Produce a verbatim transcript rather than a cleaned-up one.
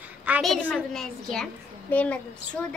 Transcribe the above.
Arkadaşım Benim adım Ezgi. Benim adım Sude.